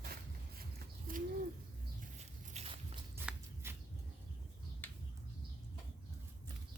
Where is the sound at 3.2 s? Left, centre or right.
Centre.